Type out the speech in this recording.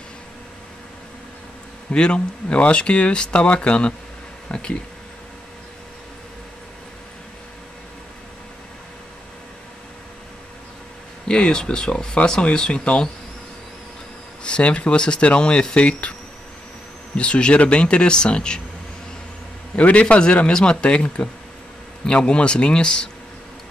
Viram? Eu acho que está bacana aqui. E é isso, pessoal. Façam isso então, sempre que vocês terão um efeito de sujeira bem interessante. Eu irei fazer a mesma técnica em algumas linhas.